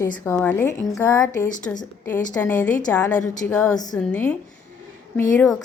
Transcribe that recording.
చేసుకోవాలి. ఇంకా టేస్ట్ అనేది చాలా రుచిగా వస్తుంది. మీరు.